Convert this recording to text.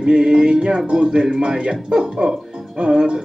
Меня, Гузель моя. Хо-хо.